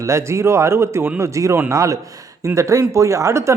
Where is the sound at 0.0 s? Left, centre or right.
Right.